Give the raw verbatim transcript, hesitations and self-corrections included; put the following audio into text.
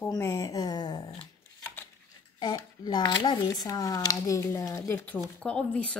Come eh, è la, la resa del, del trucco. Ho visto.